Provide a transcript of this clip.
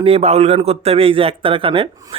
নিয়ে বাউল গান করতে হবে এই যে একতারা খানের।